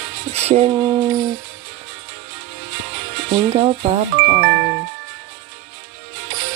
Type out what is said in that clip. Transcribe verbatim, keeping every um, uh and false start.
先永久拜拜。